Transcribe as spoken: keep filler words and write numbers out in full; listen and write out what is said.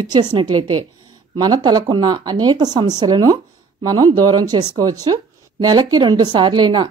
చేసినట్లయితే మన తలకున్న అనేక సమస్యలను మనం దూరం చేసుకోవచ్చు. నెలకి రెండు సార్లైనా.